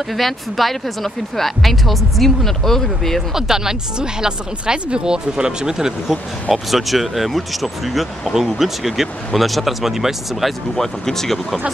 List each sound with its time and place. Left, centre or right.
0.1 s speech: centre
3.3 s speech: centre
6.5 s speech: centre
10.8 s speech: centre